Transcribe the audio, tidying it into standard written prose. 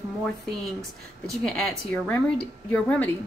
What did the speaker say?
More things that you can add to your remedy.